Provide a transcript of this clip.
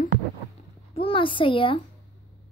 Bu masayı.